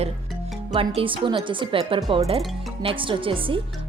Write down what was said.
1 tea spoon వచ్చేసి pepper powder. Next వచ్చేసి